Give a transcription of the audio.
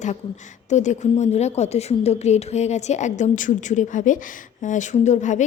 থাকুন। তো দেখুন বন্ধুরা, কত সুন্দর গ্রেট হয়ে গেছে, একদম ঝুরঝুরেভাবে সুন্দরভাবে।